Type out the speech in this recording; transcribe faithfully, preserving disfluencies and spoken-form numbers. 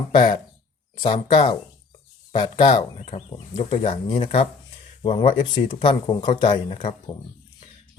แปด สามเก้า แปดเก้า นะครับผมยกตัวอย่างนี้นะครับ หวังว่า FC ทุกท่านคงเข้าใจนะครับผม